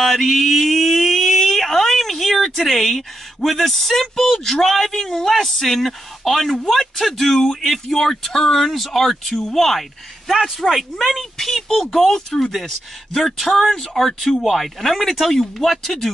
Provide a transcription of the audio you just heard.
Everybody, I'm here today with a simple driving lesson on what to do if your turns are too wide. That's right, many people go through this. Their turns are too wide, and I'm going to tell you what to do.